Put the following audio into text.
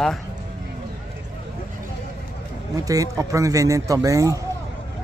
Muita gente comprando e vendendo também.